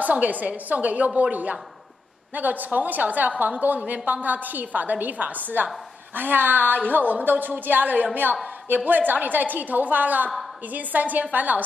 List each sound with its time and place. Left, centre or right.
0.0 s a woman's voice: right